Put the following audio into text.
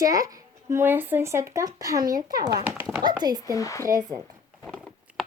Moja sąsiadka pamiętała. Oto jest ten prezent.